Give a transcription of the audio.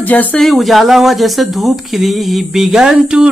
जैसे ही उजाला हुआ, जैसे धूप खिली, he began to